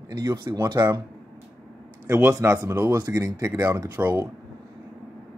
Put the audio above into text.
In the UFC one time. It was not submittal. It was to getting taken down and controlled.